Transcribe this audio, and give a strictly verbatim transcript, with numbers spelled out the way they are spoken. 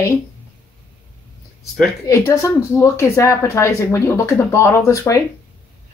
Stick? It doesn't look as appetizing when you look at the bottle this way.